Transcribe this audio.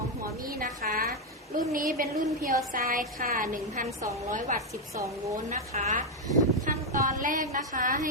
ของหัวมี่นะคะ รุ่นนี้เป็นรุ่นเพียวไซค่ะ 1,200 วัตต์ 12 โวลต์นะคะ ขั้นตอนแรกนะคะให้